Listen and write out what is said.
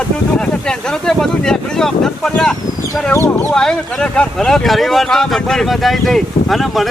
બધું દુઃખ ને ટેન્શન હતું એ બધું નીકળી ગયું, સમજણ પડ્યા. સર, એવું આવ્યું ને ખરેખર. અરે ખરી વાર તો જબર મજા આવી ગઈ અને મને.